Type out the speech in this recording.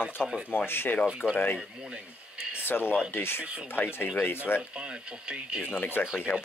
On top of my shed I've got a satellite dish for PayTV, so that is not exactly helpful.